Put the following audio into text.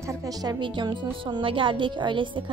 Arkadaşlar, videomuzun sonuna geldik. Öyleyse.